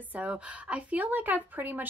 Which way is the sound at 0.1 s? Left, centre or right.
Right.